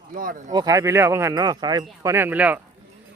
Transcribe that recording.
รอด โอ้ขายไปแล้วบางหันเนาะขายพอแน่นไปแล้ว